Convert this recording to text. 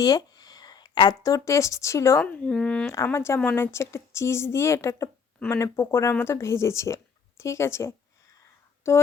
দিয়ে এত টেস্ট ছিল, আমার যা মনে হচ্ছে একটা চিজ দিয়ে এটা একটা মানে পকোড়ার মতো ভেজেছে, ঠিক আছে। তো।